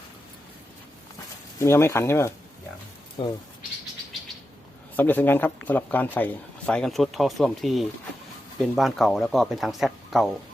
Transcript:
นี่ยังไม่ขันใช่ไหม ยัง เออ สำเร็จงานครับสำหรับการใส่สายกันทรุดท่อส้วมที่ เป็นบ้านเก่าแล้วก็เป็นถังแซกเก่า